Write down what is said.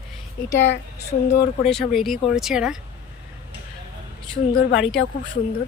এটা সুন্দর করে সব রেডি করেছে এরা। সুন্দর বাড়িটাও খুব সুন্দর।